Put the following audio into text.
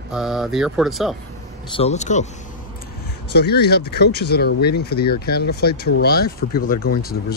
The airport itself. So let's go. So here you have the coaches that are waiting for the Air Canada flight to arrive for people that are going to the